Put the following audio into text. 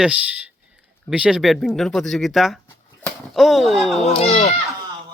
বিশেষ বিশেষ ব্যাডমিন্টন প্রতিযোগিতা। ও।